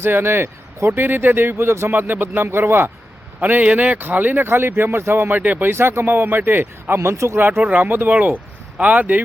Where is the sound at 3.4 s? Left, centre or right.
Right.